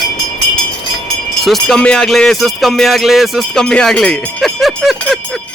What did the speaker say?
ಸುಸ್ತು ಕಮ್ಮಿ ಆಗ್ಲಿ, ಸುಸ್ತು ಕಮ್ಮಿ ಆಗ್ಲಿ, ಸುಸ್ತು ಕಮ್ಮಿ ಆಗ್ಲಿ.